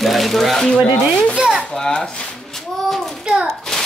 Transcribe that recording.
You go see what it is? Class. Whoa.